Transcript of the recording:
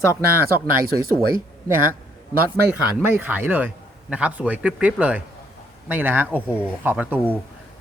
ซอกหน้าซอกในสวยๆเนี่ยฮะน็อตไม่ขันไม่ไขเลยนะครับ สวยกริบๆเลย นี่แหละฮะโอ้โห ขอบประตู